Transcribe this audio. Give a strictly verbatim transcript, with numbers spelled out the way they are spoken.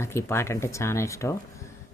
నాకు ఈ పాట అంటే చాలా ఇష్టం.